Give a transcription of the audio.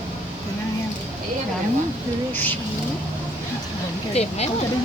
จะนั่งยัง ยัง ถามแก เจ็บไหม เขาจะได้